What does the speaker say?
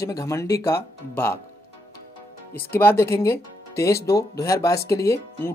में घमंडी का बाघ। इसके बाद देखेंगे 23/2/2022 के लिए ऊंट।